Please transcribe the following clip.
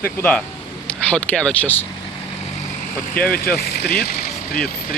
Ти куди? Хоткевичес. Хоткевича Street, Street, Street.